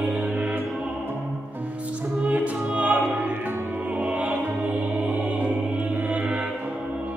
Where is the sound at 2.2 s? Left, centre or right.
Right.